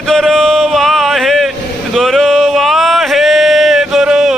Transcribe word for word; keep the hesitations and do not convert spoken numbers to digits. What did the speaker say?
Guru Waheguru Waheguru.